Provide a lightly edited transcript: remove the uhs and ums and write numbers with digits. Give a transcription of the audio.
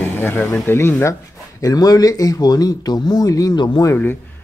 Es realmente linda. El mueble es bonito, muy lindo mueble.